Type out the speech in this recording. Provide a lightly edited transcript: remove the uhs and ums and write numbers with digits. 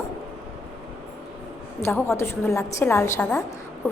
দেখো কত সুন্দর লাগছে, লাল সাদা, খুব।